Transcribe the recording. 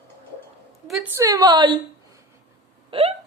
Wytrzymaj!